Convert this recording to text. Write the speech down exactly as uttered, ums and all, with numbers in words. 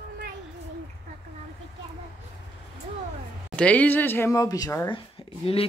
Voor mij drinken pakken, want ik heb het door. Deze is helemaal bizar. Jullie